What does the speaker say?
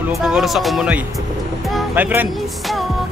Lubog sa Kumunoy. My friend.